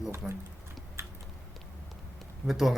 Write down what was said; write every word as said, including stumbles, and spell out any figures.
หลบมัน ไม่ตัว